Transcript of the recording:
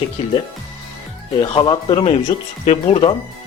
Şekilde halatları mevcut ve buradan